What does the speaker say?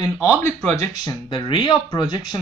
In oblique projection, the ray of projection